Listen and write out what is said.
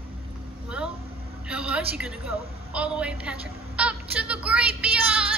Well, how high is he gonna go? All the way, Patrick, up to the great beyond!